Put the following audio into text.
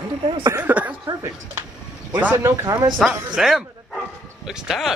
That was perfect. When I said no comments, Stop, Sam! Look, stop.